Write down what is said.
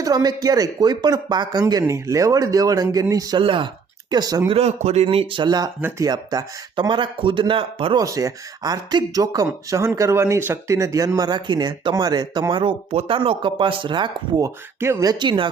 મિત્રો, અમે ક્યારેય કોઈ પણ પાક અંગેની લેવડ દેવડ અંગેની સલાહ કે સંગ્રહખોરીની સલાહ નથી આપતા. તમારા ખુદના ભરોસે આર્થિક જોખમ સહન કરવાની શક્તિને ધ્યાનમાં રાખીને તમારે તમારો પોતાનો કપાસ રાખવો કે વેચી નાખવો.